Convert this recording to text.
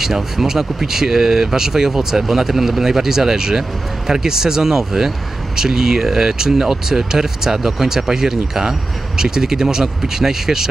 Można kupić warzywa i owoce, bo na tym nam najbardziej zależy. Targ jest sezonowy, czyli czynny od czerwca do końca października, czyli wtedy, kiedy można kupić najświeższe.